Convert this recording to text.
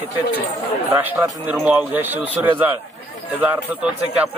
तेच आहे. राष्ट्रात निर्मू अवघ्या शिवसूर्य जाळ, त्याचा अर्थ तोच आहे की आपल्या.